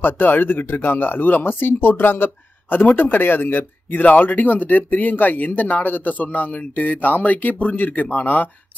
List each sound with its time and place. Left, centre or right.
0.0 s speech: left